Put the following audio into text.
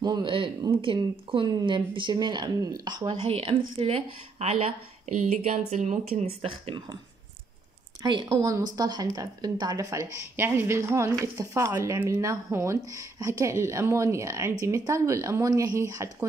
ممكن تكون بجميع الأحوال. هي أمثلة على ال ligands اللي ممكن نستخدمهم. هي أول مصطلح نتعرف عليه. يعني بالهون التفاعل اللي عملناه هون، حكى الأمونيا عندي metal، والأمونيا هي حتكون.